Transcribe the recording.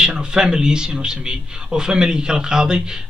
Of families inuu sameeyey oo family kala qaaday.